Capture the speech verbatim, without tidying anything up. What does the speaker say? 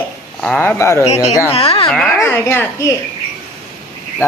હા, બારો રહ્યો કા? હા, બારા કે.